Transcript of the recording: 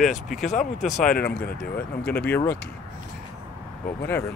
This because I've decided I'm going to do it and I'm going to be a rookie. But whatever.